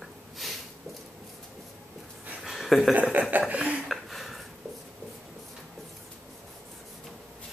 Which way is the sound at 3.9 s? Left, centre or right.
Centre.